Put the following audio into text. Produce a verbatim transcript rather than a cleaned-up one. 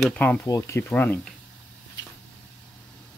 The pump will keep running.